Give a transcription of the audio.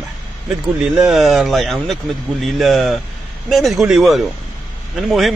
ما تقول لي لا الله يعاونك، ما تقول لي لا، ما تقول لي والو. المهم.